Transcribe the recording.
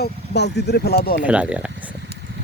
বালতি ধরে ফেলা দেওয়া লাগে। ফেলা দেওয়া লাগে স্যার।